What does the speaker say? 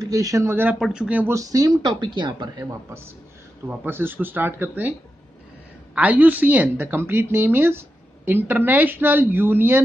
वगैरह पढ़ चुके हैं, वो सेम टॉपिक यहाँ पर है वापस से। तो वापस इसको स्टार्ट करते हैं। IUCN, the complete name is International Union